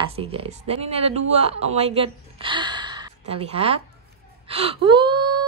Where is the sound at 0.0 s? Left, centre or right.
Centre.